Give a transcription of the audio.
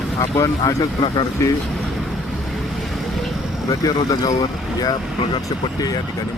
आपण अशाच प्रकारचे गतिरोधकावर या प्रकारचे पट्टे या ठिकाणी.